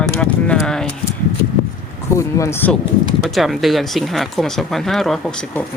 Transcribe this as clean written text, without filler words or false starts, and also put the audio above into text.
มาทำนาย คุณวันศุกร์ประจำเดือนสิงหาคม 2566